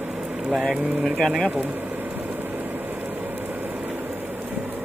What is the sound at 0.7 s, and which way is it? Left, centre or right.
Speech, centre.